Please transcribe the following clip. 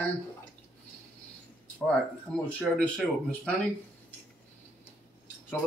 All right, I'm going to share this here with Miss Penny. So.